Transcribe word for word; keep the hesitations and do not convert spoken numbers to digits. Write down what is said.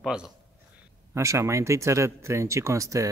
Puzzle. Așa, mai întâi îți arăt în ce constă.